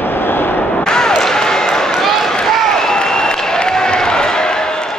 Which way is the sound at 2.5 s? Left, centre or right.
Centre.